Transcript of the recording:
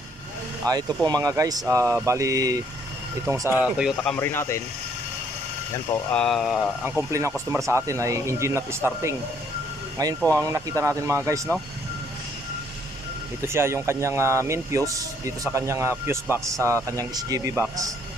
Ito po mga guys, bali itong sa Toyota Camry natin. Yan po, ang complaint ng customer sa atin ay engine not starting. Ngayon po ang nakita natin mga guys, no? Ito siya yung kanyang main fuse dito sa kanyang fuse box, sa kanyang SGB box.